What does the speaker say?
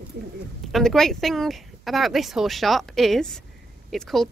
And the great thing about this horse shop is it's called